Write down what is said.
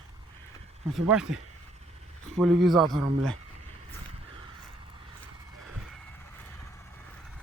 Ось бачите, з полівізатором, бля.